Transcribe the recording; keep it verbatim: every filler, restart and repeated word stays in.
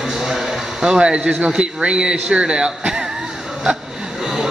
Oh, he's just gonna keep wringing his shirt out.